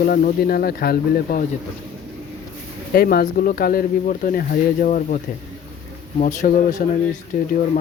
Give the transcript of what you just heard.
নদী নালা খাল বিলে পাওয়া যেত। এই মাছগুলো কালের বিবর্তনে হারিয়ে যাওয়ার পথে। মৎস্য গবেষণা ইনস্টিটিউটের।